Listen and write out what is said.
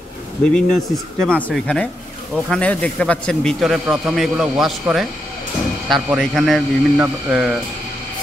বিভিন্ন সিস্টেম আছে ওইখানে। ওখানে দেখতে পাচ্ছেন ভিতরে প্রথমে এগুলো ওয়াশ করে, তারপর এখানে বিভিন্ন।